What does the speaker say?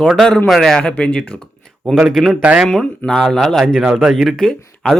தொடர் மழையாக பெஞ்சிட்ருக்கும். உங்களுக்கு இன்னும் டைமும் 4 நாள் 5 நாள் தான் இருக்குது. அது.